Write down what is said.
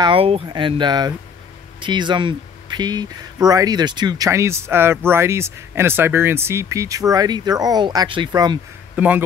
And Tizum P variety. There's two Chinese varieties and a Siberian Sea peach variety. They're all actually from the